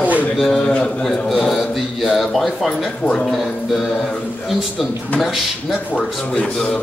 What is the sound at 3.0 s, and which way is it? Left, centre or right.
Speech, left.